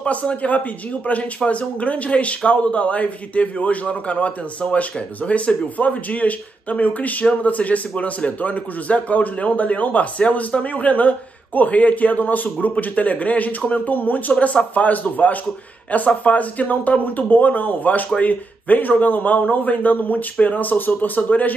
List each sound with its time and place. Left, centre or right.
0.0 s speech: left